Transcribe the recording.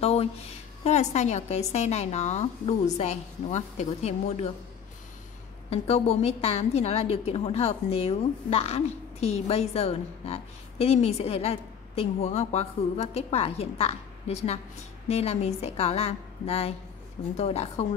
Tôi. Tức là sao nhỉ? Cái xe này nó đủ rẻ đúng không? Để có thể mua được. Còn câu 48 thì nó là điều kiện hỗn hợp, nếu đã này thì bây giờ này. Đấy. Thế thì mình sẽ thấy là tình huống ở quá khứ và kết quả hiện tại, được chưa nào? Nên là mình sẽ có là đây, chúng tôi đã không.